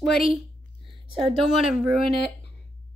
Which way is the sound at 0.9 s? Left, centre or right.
Right.